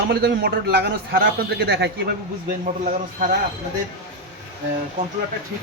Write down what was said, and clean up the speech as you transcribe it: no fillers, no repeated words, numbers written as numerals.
Normally তো আমি motor লাগানো ছাড়া আপনাদেরকে দেখাই, কীভাবে বুঝবেন মোটর লাগানো ছাড়া আপনাদের কন্ট্রোলারটা ঠিক।